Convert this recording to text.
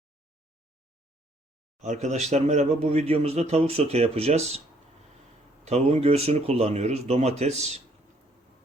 Arkadaşlar merhaba. Bu videomuzda tavuk sote yapacağız. Tavuğun göğsünü kullanıyoruz. Domates,